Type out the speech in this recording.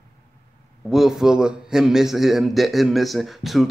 Will Fuller, him missing 2,